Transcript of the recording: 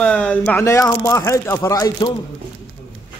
المعنى ياهم واحد. أفرأيتم؟